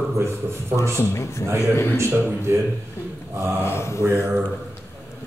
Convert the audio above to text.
With the first night outreach that we did, where